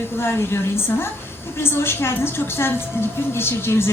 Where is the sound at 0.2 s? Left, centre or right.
Left.